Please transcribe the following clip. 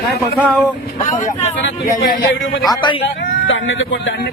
आता धान्याचे.